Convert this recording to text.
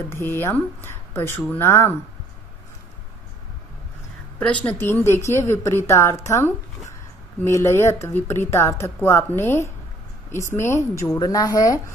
ध्येयम पशूनाम। प्रश्न 3 देखिए, विपरीतार्थम मेलयत, विपरीतार्थक को आपने इसमें जोड़ना है।